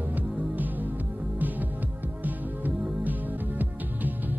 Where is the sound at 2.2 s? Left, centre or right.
Right.